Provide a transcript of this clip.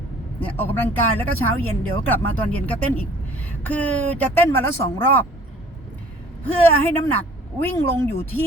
เนี่ยออกกำลังกายแล้วก็เช้าเย็นเดี๋ยวกลับมาตอนเย็นก็เต้นอีก คือจะเต้นวันละ2 รอบ เพื่อให้น้ำหนักวิ่งลงอยู่ที่